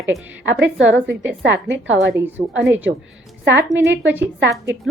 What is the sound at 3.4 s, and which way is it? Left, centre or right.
Speech, right.